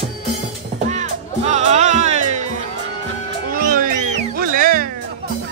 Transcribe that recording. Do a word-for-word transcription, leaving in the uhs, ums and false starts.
Ay! Uy! Uli!